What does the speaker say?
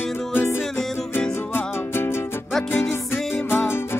Esse lindo visual daqui de cima.